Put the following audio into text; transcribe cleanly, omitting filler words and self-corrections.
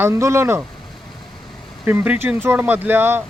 आंदोलनं पिंपरी चिंचवडमधल्या.